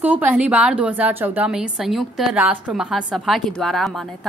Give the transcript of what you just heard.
को पहली बार 2014 में संयुक्त राष्ट्र महासभा के द्वारा मान्यता।